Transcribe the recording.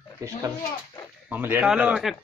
ಎಷ್ಟು ಕಾಲು? ಮಾಮೂಲಿ ಎರಡು ಕಾಲು.